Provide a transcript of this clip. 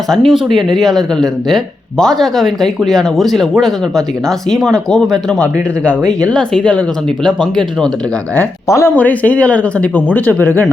Sun news உடைய நெறியாளர்கள் இருந்து பாஜகவின் கைக்கூலியான ஒரு சில ஊடகங்கள் பார்த்தீங்கன்னா சீமான கோபமேத்தணும் அப்படின்றதுக்காகவே எல்லா செய்தியாளர்கள் சந்திப்பில் பங்கேற்றுட்டு வந்துட்டு இருக்காங்க. பல முறை செய்தியாளர்கள் சந்திப்பு முடிச்ச பிறகு